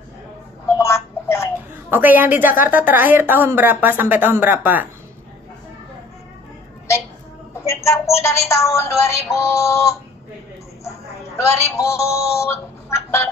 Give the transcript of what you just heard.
Oke, yang di Jakarta terakhir tahun berapa sampai tahun berapa? Jakarta dari tahun 2014.